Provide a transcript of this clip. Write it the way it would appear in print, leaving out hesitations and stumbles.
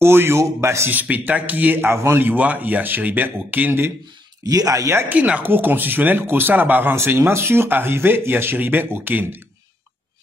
Oyo basuspectaki ye avant liwa ya Chérubin Okende. Ye ayaki na Cour constitutionnelle kosala barenseignement sur arrivée ya Chérubin Okende.